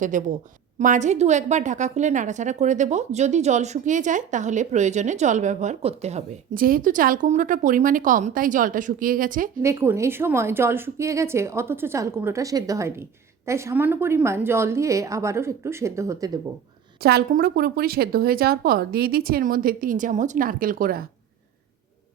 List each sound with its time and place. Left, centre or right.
0.0 s a woman's voice: right
9.6 s a woman's voice: centre
17.0 s a woman's voice: right